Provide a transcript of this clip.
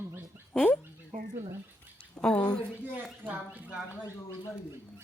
ও।